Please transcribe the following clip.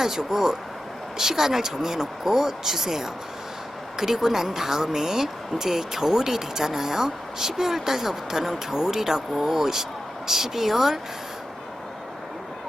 가지고 시간을 정해놓고 주세요. 그리고 난 다음에 이제 겨울이 되잖아요. 12월 달서부터는 겨울이라고 12월.